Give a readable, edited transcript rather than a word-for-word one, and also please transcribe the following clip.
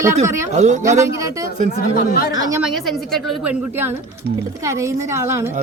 എല്ലാവർക്കും അറിയാം. ഞാൻ ഭയങ്കരമായിട്ട് ഞാൻ ഭയങ്കര സെൻസിറ്റീവ് ആയിട്ടുള്ള ഒരു പെൺകുട്ടിയാണ്. പെട്ടെന്ന് കരയുന്ന ഒരാളാണ്.